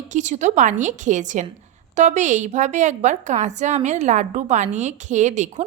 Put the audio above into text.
কিছু তো বানিয়ে খেয়েছেন, তবে এইভাবে একবার কাঁচা আমের লাড্ডু বানিয়ে খেয়ে দেখুন।